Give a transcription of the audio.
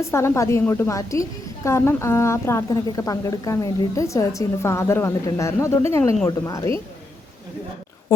സ്ഥലം പതിയെ ഇങ്ങോട്ട് മാറ്റി. കാരണം ആ പ്രാർത്ഥനയ്ക്കൊക്കെ പങ്കെടുക്കാൻ വേണ്ടിയിട്ട് ചേർച്ചിൽ നിന്ന് ഫാദർ വന്നിട്ടുണ്ടായിരുന്നു. അതുകൊണ്ട് ഞങ്ങൾ ഇങ്ങോട്ട് മാറി.